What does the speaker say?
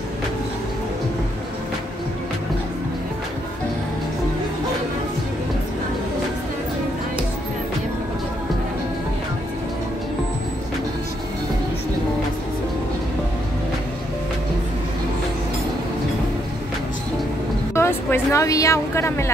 Pues no había un caramelo.